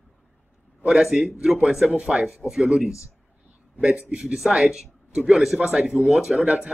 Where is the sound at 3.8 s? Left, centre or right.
Centre.